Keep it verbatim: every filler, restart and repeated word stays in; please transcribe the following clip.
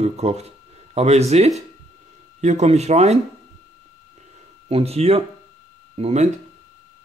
Gekocht. Aber ihr seht, hier komme ich rein und hier, Moment.